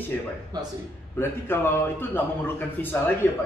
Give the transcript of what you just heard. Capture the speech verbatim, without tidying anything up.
Ya, Pak? Masih. Berarti kalau itu nggak memerlukan visa lagi ya, Pak?